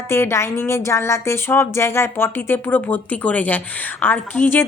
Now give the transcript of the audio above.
ডাইনিংয়ের জানলাতে, সব জায়গায় পটিতে পুরো ভর্তি করে যায়। আর কি যে।